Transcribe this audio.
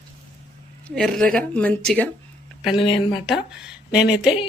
ఎర్రగా మంచిగా పండినాయి అనమాట. నేనైతే.